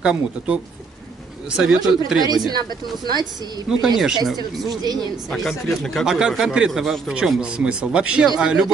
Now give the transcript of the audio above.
Кому-то, то совету требования. Об этом узнать и ну, конечно. Участие в обсуждении. А конкретно какой А конкретно в чем смысл? Вообще, любой.